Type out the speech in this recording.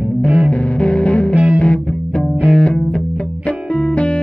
(no speech)